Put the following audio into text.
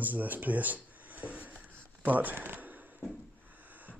This place, but.